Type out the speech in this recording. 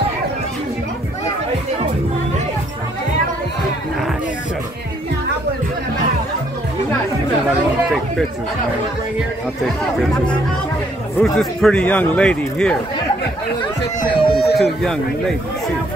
Ah, shut up. Nobody want to take pictures, man. I'll take the pictures. Who's this pretty young lady here? These two young ladies here.